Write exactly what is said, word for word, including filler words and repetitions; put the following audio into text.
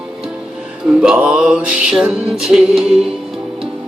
บอกฉันที